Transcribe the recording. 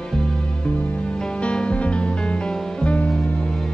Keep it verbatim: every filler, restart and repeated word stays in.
(no speech)